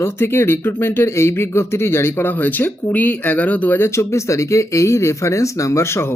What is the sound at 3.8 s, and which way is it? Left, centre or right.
Speech, left.